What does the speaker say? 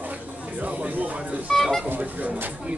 Auch ein bisschen.